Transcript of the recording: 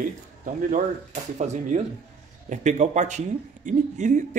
Então, melhor a se fazer mesmo é pegar o patinho e